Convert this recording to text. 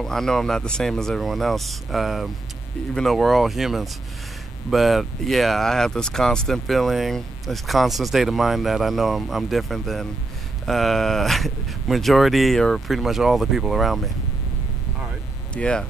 I know I'm not the same as everyone else, even though we're all humans. But yeah, I have this constant feeling, this constant state of mind that I know I'm different than majority or pretty much all the people around me. All right. Yeah.